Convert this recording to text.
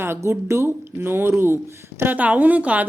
గుడ్డు, నోరు. తర్వాత అవును కాదు.